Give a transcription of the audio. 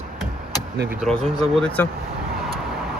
Не відразу заводиться.